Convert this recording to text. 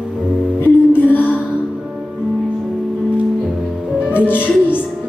Любя. Ведь жизнь.